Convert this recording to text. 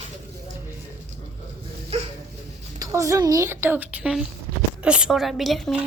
Tozu niye döktün? Sorabilir miyim?